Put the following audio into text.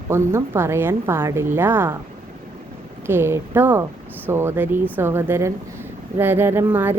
ഒന്നും പറയാൻ പാടില്ല കേട്ടോ സോദരി സഹോദരന്മാരെ.